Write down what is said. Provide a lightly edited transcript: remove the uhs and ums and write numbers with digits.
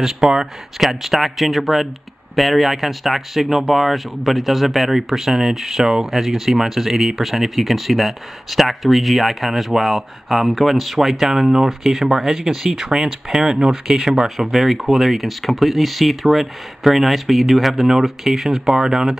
Bar. It's got stock gingerbread battery icon, stock signal bars, but it does have battery percentage. So as you can see, mine says 88% if you can see that stock 3G icon as well. Go ahead and swipe down in the notification bar. As you can see, transparent notification bar, so very cool there. You can completely see through it. Very nice, but you do have the notifications bar down at